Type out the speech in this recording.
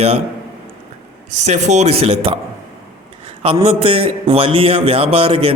സെഫോറിസിലെത്താം. അന്നത്തെ വലിയ വ്യാപാര